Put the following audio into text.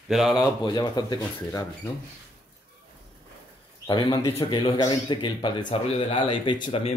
De lado a lado, pues ya bastante considerable, ¿no? También me han dicho que lógicamente que para el desarrollo de la ala y pecho también.